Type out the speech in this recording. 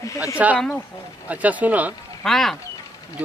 अच्छा। काम हो। अच्छा सुना। हाँ।